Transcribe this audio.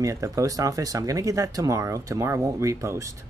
Me at the post office. I'm going to get that tomorrow. Tomorrow I won't repost.